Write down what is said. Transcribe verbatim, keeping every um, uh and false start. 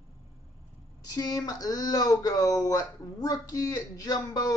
Team logo, rookie jumbo.